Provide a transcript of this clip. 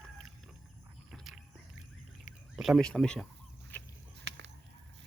Matamis-tamis siya.